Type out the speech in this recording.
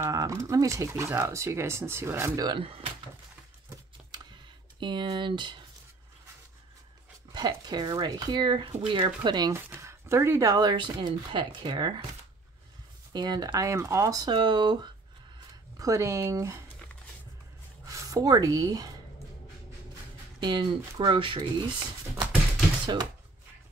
Let me take these out so you guys can see what I'm doing. And pet care right here. We are putting $30 in pet care. And I am also putting 40 in groceries. So